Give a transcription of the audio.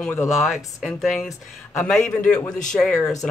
With the likes and things. I may even do it with the shares, and